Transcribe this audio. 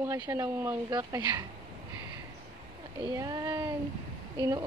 Kumuha siya ng mangga kaya ayan.